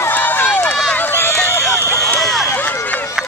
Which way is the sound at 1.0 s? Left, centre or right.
Left.